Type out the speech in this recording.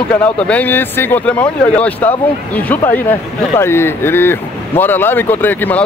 Do canal também e se encontramos onde? Nós estavam em Jutaí, né? Jutaí. Ele mora lá, me encontrei aqui em Manaus.